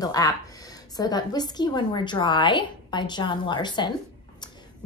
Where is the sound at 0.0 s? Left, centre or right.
Centre.